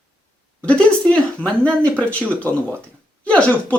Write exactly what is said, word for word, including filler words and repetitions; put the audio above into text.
В дитинстві мене не привчили планувати. Я жив по